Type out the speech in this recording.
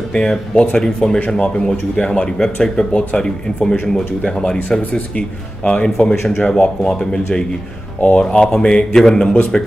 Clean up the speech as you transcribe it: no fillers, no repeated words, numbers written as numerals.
सकते हैं, बहुत सारी इन्फॉर्मेशन वहाँ पे मौजूद है। हमारी वेबसाइट पे बहुत सारी इन्फॉर्मेशन मौजूद है, हमारी सर्विसेज की इंफॉर्मेशन जो है वो आपको वहाँ पे मिल जाएगी और आप हमें गिवन नंबर्स पे।